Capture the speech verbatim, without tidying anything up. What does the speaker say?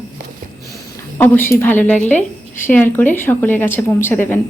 অবশ্যই ভালো লাগলে শেয়ার করে সকলের কাছে পৌঁছে দেবেন।